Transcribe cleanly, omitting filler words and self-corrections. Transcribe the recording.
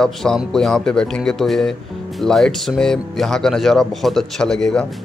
आप शाम को यहाँ पे बैठेंगे तो ये लाइट्स में यहाँ का नज़ारा बहुत अच्छा लगेगा।